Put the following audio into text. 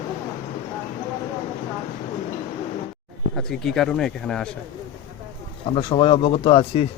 আজকে কি কারণে এখানে আসা? আমরা সবাই অবগত আছি।